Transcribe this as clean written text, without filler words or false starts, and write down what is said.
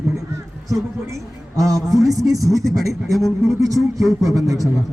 সর্বোপরি police case হইতে পারে এমন কোনো কিছু কেউ করবেন না ইনশাল্লাহ।